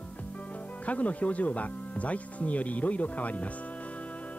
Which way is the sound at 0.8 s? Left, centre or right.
Left.